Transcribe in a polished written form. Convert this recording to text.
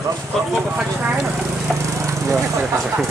គាត់ធ្វើក៏សាច់ឆ្ងាយណា។